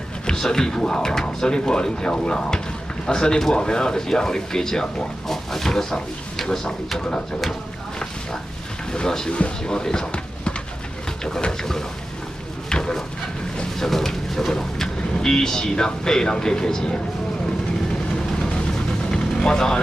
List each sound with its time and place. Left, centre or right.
0.3 s speech: centre
6.3 s drawer open or close: centre
7.0 s speech: left
8.9 s speech: centre
12.6 s a sound: centre
13.7 s speech: centre
19.0 s vehicle: centre